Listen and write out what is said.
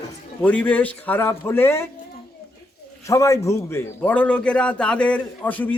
পরিবেশ খারাপ হলে সবাই ভুগবে, বড় লোকেরা তাদের অসুবিধা।